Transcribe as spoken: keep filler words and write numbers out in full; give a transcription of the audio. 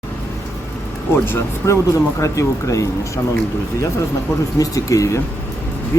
Отже, з приводу демократії в Україні, шановні друзі, я зараз знаходжусь в місті Києві.